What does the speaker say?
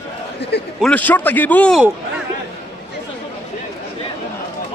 قول للشرطة جيبوه.